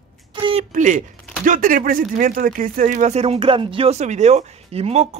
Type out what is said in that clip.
Triple. Yo tenía el presentimiento de que este iba a ser un grandioso video y moco.